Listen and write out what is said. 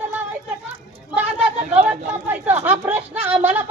लावायचं का बांधाचं गवत कापायचं, हा प्रश्न आम्हाला.